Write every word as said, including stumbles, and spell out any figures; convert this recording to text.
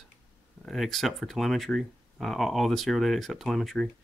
except for telemetry, uh, all the serial data except telemetry.